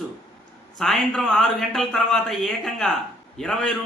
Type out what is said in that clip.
సాయంత్రం 6 గంటల తర్వాత ఏకంగా 22.